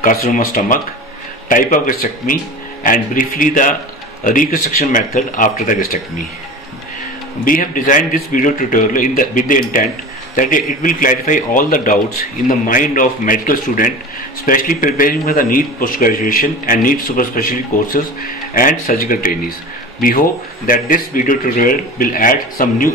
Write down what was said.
Carcinoma stomach, type of gastrectomy, and briefly the reconstruction method after the gastrectomy. We have designed this video tutorial with the intent that it will clarify all the doubts in the mind of medical student, especially preparing for the NEET post-graduation and NEET super specialty courses and surgical trainees. We hope that this video tutorial will add some new